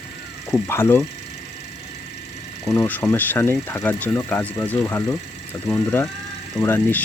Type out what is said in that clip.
খুব ভালো, কোনো সমস্যা নেই থাকার জন্য, কাজবাজও ভালো। তো বন্ধুরা, তোমরা নিশ্চয়ই।